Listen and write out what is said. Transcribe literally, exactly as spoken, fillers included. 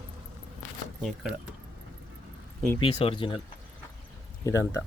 ఇక్కడ ఈ piece original ఇదంతా.